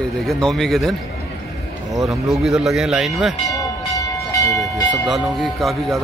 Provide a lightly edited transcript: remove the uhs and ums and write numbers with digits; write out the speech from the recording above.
ये देखिए नवमी के दिन, और हम लोग भी इधर लगे हैं लाइन में। ये देखिए श्रद्धालुओं की काफ़ी ज़्यादा।